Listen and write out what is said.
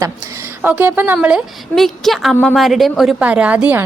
Okay, അപ്പം നമ്മൾ മിക്ക അമ്മമാരുടെയും ഒരു പരാതിയാണ്.